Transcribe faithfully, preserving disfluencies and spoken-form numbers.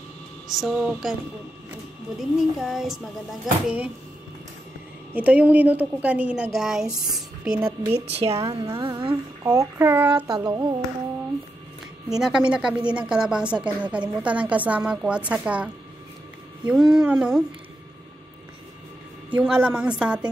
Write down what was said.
So, good evening guys. Magandang gabi. Ito yung linuto ko kanina guys. Pinakbet siya na okra, talong. Hindi na kami nakabili ng kalabasa kaya nakalimutan ng kasama ko. At saka, yung ano, yung alamang sa ating.